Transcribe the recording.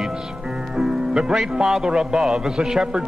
The great Father above is a shepherd.